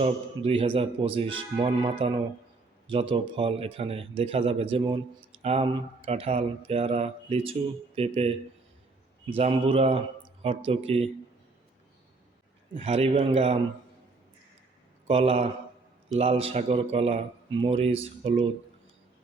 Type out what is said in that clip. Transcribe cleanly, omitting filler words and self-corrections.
2025 মন মাতানো যত ফল এখানে দেখা যাবে, যেমন আম, কাঁঠাল, পেয়ারা, লিচু, পেঁপে, জাম্বুরা, হর্তকি, হাড়িভাঙ্গা আম, কলা, লাল সাগর কলা, মরিচ, হলুদ।